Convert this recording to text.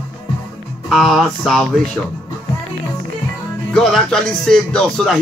Our salvation. God actually saved us so that